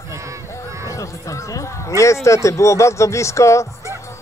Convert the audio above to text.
Niestety, było bardzo blisko.